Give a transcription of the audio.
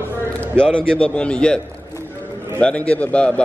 You all don't give up on me yet. I didn't give up about